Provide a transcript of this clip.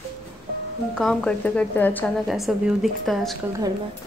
हम काम करते करते अचानक ऐसा व्यू दिखता है आजकल घर में।